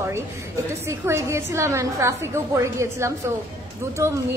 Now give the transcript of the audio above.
Sorry, একটু sick হয়ে গিয়েছিলাম অ্যান্ড ট্রাফিকেও পড়ে গিয়েছিলাম, সো দুটো।